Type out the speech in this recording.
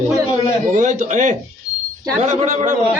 ಮುಗಿದೋಯ್ತು. ಏ, ಬೇಡ ಬೇಡ ಬೇಡ ಬೇಡ.